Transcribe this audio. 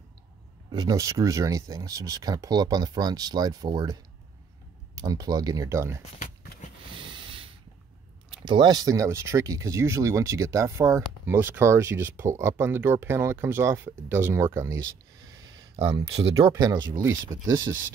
There's no screws or anything, so just kind of pull up on the front, slide forward, unplug, and you're done. The last thing that was tricky, because usually once you get that far, most cars, you just pull up on the door panel and it comes off. It doesn't work on these. So the door panel is released, but this is